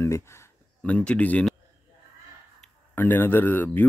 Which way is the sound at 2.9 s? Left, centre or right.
Left.